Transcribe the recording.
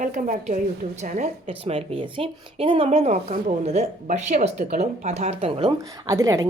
Welcome back to our YouTube channel, It's Smile PSC. ഇന്ന് നമ്മൾ നോക്കാൻ പോകുന്നത് ഭക്ഷ്യവസ്തുക്കളും പദാർത്ഥങ്ങളും അതിലടങ്ങിയ.